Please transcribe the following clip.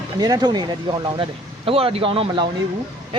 အမြဲတမ်းထုတ်နေရင်လည်းဒီကောင်လောင်တတ်တယ်။အခုကတော့ဒီကောင်တော့မလောင်သေးဘူး။